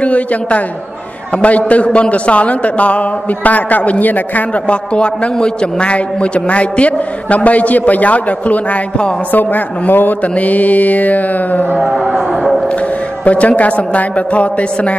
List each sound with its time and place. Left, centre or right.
0.0 s a man's voice: left
4.6 s a man's voice: left
11.8 s music: centre
13.2 s a man's voice: left